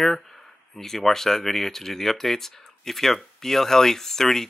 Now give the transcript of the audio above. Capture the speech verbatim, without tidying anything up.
Here, and you can watch that video to do the updates. If you have B L Heli thirty.